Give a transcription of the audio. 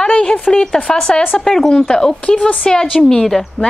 E reflita, faça essa pergunta: o que você admira, né?